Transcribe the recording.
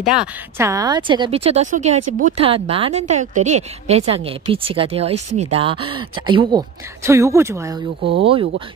자, 제가 미처 다 소개하지 못한 많은 다육들이 매장에 비치가 되어 있습니다. 자, 요거, 저 요거 좋아요. 요거.